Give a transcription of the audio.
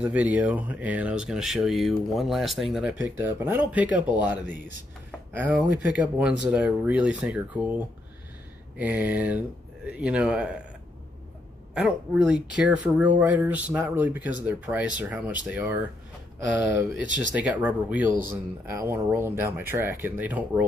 The video, and I was going to show you one last thing that I picked up, and I don't pick up a lot of these. I only pick up ones that I really think are cool, and you know, I don't really care for RealRyders, not really because of their price or how much they are. It's just they got rubber wheels, and I want to roll them down my track, and they don't roll.